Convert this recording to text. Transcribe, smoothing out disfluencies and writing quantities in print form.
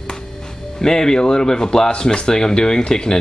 Maybe a little bit of a blasphemous thing I'm doing, taking a